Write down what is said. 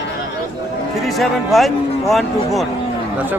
375124। দর্শক।